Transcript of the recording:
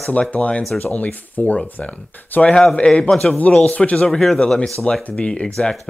Select lines, there's only 4 of them. So I have a bunch of little switches over here that let me select the exact